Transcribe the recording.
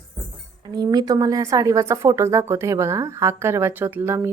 आणि मी तुम्हाला ह्या साडीवरचा फोटोज दाखवते. हे बघा, हा करवा चौथला मी.